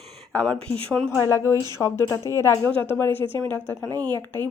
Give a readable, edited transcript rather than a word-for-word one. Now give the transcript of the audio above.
আমার ভীষণ ভয় লাগে ওই শব্দটাতে। এর আগেও যতবার এসেছি আমি ডাক্তারখানায়, এই একটাই।